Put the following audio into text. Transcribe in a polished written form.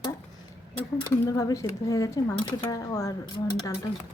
এটা খুব সুন্দরভাবে সেদ্ধ হয়ে গেছে মাংসটা আর ডালটা।